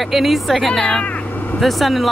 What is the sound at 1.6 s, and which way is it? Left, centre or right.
Speech, centre.